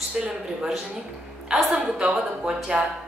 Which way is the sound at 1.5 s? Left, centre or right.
Centre.